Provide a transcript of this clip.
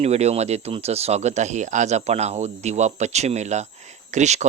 व्हिडिओमध्ये तुमचं स्वागत आहे. आज आपण आहोत दिवा पश्चिमेला क्रिश.